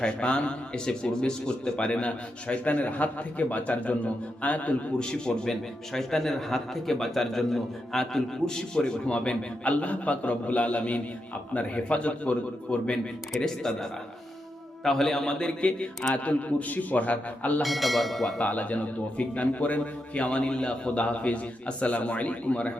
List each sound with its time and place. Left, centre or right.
0.0 s a man's voice: centre
5.0 s a man's voice: centre
13.4 s a man's voice: centre
14.8 s a man's voice: centre; by 17.6 s left
17.6 s speech: centre
18.4 s a man's voice: left